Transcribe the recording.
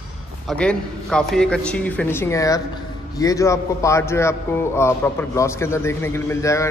Again काफ़ी एक अच्छी फिनिशिंग है यार। ये जो आपको पार्ट जो है आपको प्रॉपर ग्लॉस के अंदर देखने के लिए मिल जाएगा।